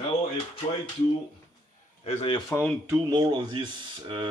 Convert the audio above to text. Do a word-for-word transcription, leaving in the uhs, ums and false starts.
Now I have tried to, as I have found two more of these uh,